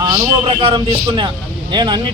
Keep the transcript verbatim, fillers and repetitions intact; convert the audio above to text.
అనుభవ ప్రకారం తీసుకున్నా నేను అన్ని.